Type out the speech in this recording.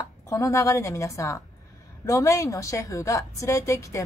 この流れで皆さん、ロメインのシェフが連れてきて。